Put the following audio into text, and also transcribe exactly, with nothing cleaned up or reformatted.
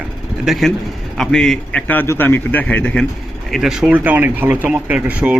দেখেন আপনি একটা জুতা আমি একটু দেখাই। দেখেন, এটা শোলটা অনেক ভালো, চমৎকার একটা শোল।